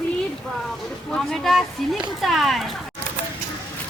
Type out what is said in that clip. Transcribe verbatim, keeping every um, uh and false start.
Tomato Seely কোথায়?